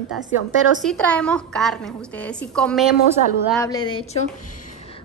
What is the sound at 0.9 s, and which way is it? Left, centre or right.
A woman's voice, centre.